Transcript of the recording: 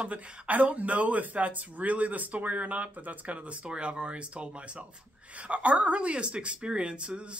I don't know if that's really the story or not, but that's kind of the story I've always told myself. Our earliest experiences